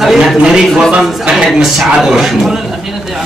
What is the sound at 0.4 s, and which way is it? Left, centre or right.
A man's voice, centre.